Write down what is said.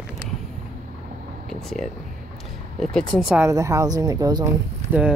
You can see it. It fits inside of the housing that goes on the